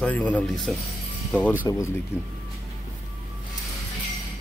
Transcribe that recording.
Now you're gonna listen. The other side was leaking.